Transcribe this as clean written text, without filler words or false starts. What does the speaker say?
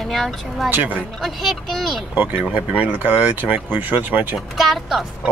Mi-au ceva. Ce vrei? Un Happy Meal. Ok, un Happy Meal care are ce mai cuișor și mai ce? Cartofi.